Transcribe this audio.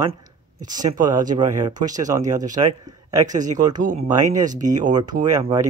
It's simple algebra here. Push this on the other side. X is equal to minus b over 2a. I'm writing